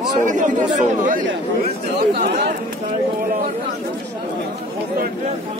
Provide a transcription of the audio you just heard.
Sog' bo'ling, sog' bo'ling.